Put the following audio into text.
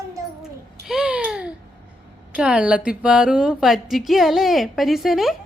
കള്ളത്തിപ്പാറു പറ്റിക്കല്ലേ പരീസേനെ?